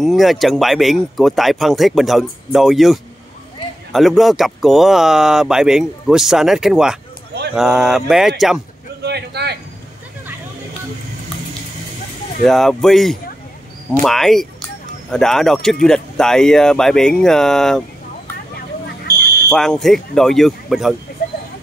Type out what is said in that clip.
Trận bãi biển của tại Phan Thiết, Bình Thuận, Đồi Dương. Lúc đó cặp của bãi biển của Sanet Khánh Hòa, bé Trâm, Vi Mãi đã đoạt chức vô địch tại bãi biển Phan Thiết, Đồi Dương, Bình Thuận.